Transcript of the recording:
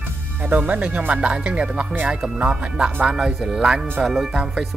ហើយដូមែនដូចខ្ញុំបានដាក់អញ្ចឹងអ្នកទាំងអស់គ្នាអាចកំណត់អាចដាក់បានដោយស្រឡាញ់ប្រើលុយតាម Facebook។